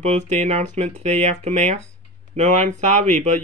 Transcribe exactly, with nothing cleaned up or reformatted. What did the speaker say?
Birthday announcement today after Mass? No, I'm sorry, but